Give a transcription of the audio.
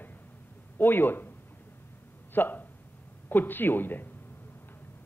おいおい、さあ、こっちへおいで。